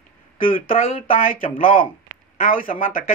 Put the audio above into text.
គឺត្រូវតែចម្លងឲ្យសមត្ថកិច្ច។